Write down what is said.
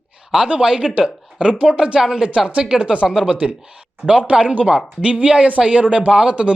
അത് വൈകിട്ട് റിപ്പോർട്ടർ ചാനലിന്റെ ചർച്ചയ്ക്കെടുത്ത സന്ദർഭത്തിൽ ഡോക്ടർ അരുൺകുമാർ ദിവ്യ എസ് അയ്യരുടെ ഭാഗത്ത്.